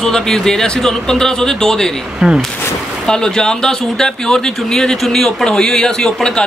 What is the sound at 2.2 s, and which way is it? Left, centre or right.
Speech, centre.